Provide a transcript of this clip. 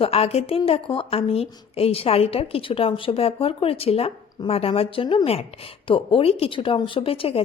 তো আগের দিন দেখো আমি এই শাড়িটার কিছুটা অংশ ব্যবহার করেছিলাম বানাবার জন্য ম্যাট, তো ওরই কিছুটা অংশ বেঁচে গেছে।